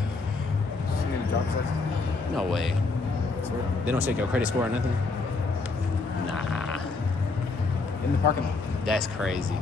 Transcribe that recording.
She need a driver's license. No way. Swear. They don't check your credit score or nothing? Nah. In the parking lot. That's crazy.